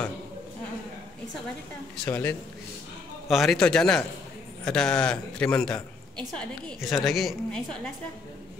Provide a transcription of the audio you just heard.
Esok balik tak? Esok balik. Oh, hari tu aja nak ada treatment tak? Esok ada lagi. Esok ada lagi? Esok last lah.